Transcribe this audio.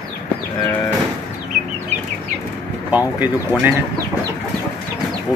पाँव के जो कोने हैं वो।